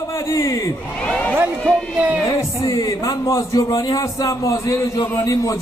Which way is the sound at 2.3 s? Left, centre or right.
Left.